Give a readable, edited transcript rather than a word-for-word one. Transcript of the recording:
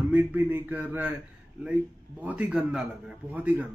भी नहीं कर रहा है, लाइक बहुत ही गंदा लग रहा है, बहुत ही गंदा।